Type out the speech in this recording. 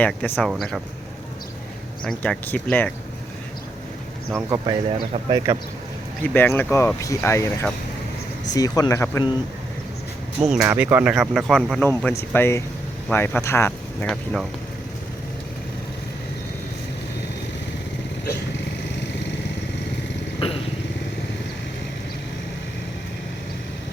กแต่เช้านะครับ หลังจากคลิปแรก น้องก็ไปแล้วนะครับ ไปกับพี่แบงค์แล้วก็พี่ไอนะครับ สี่คนนะครับ เพิ่น มุ่งหน้าไปก่อนนะครับ นครพนมเพิ่นสิไปไหว้พระธาตุนะครับ พี่น้อง